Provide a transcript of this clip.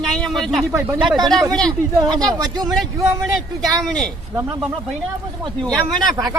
નહીં મને. જૂની ભાઈબંધી બધી તૂટી જાય હમણાં. બધું મને જોવા મળે, તું જા મને. લમણા બમણા ભાઈ ના આવે પછી માંથી. યા મને ભાગો.